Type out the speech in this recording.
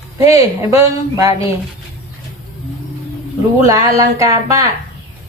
เพ่ให้เบิ้งบาดนี้ หรูหราอลังการมาก